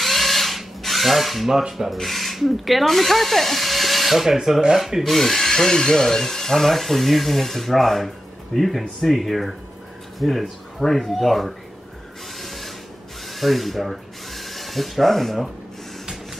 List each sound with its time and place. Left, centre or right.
0.0 s drill: centre
1.6 s rub: centre
1.9 s speech: centre
5.0 s speech: centre
12.4 s a sound: centre